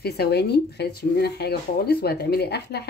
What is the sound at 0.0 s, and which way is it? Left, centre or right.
Speech, left.